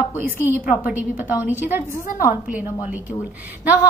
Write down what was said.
आपको इसकी ये प्रॉपर्टी भी पता होनी चाहिए that this is a non planar molecule. Now.